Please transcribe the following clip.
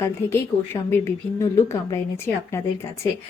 সকাল থেকেই কৌশাম্বীর বিভিন্ন লুক আমরা এনেছি আপনাদের কাছে।